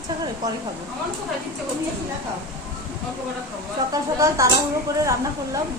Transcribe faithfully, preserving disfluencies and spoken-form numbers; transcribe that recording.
ইচ্ছা করে পরে খাবো। আমার তো খাইতে ইচ্ছে করছে। তুমি এসে খাও। অল্প করে খাবো। সকাল সকাল তাড়াহুড়ো করে রান্না করলাম।